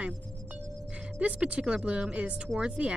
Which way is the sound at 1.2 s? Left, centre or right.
Centre.